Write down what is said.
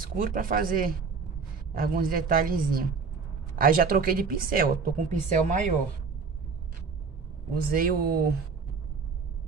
Escuro pra fazer alguns detalhezinhos. Aí já troquei de pincel, tô com um pincel maior. Usei o...